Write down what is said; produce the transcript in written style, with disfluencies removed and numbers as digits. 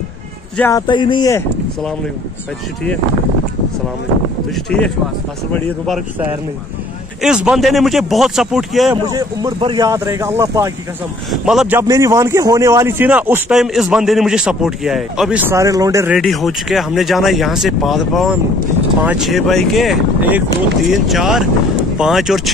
तुझे आता ही नहीं है। सलाम अलैकुम, तुम ठीक? सलाम अलैकुम, तुम ठीक? असल बड़ी ईद मुबारक सारनी। इस बंदे ने मुझे बहुत सपोर्ट किया है, मुझे उम्र भर याद रहेगा, अल्लाह पाक की कसम। मतलब जब मेरी 1K होने वाली थी ना, उस टाइम इस बंदे ने मुझे सपोर्ट किया है। अभी सारे लौंडे रेडी हो चुके हैं, हमने जाना है यहाँ से पादपवन, 5-6 बाइक है, 1 2 3 4 5 और 6।